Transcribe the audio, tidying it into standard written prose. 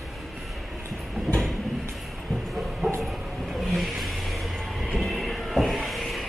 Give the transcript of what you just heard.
(no speech)